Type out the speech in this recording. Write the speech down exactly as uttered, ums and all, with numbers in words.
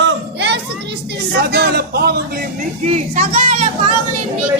இயேசு கிறிஸ்துவின் ரத்தம் சகல பாவங்களையும் நீக்கி சகல பாவங்களையும் நீக்கி.